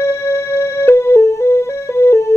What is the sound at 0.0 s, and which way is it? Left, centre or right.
Music, left.